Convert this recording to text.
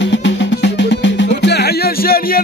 وتحية الجالية.